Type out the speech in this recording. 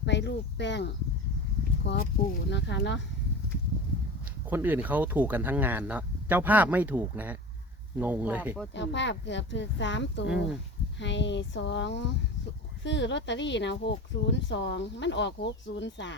ไปรูปแป้ง ขอปู่นะคะเนาะ คนอื่นเขาถูกกันทั้งงานเนาะเจ้าภาพไม่ถูกนะฮะงงเลย เจ้าภาพเกือบถือสามตัว อืม ให้สองซื้อลอตเตอรี่นะ602มันออก603